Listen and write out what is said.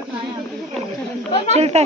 चलता।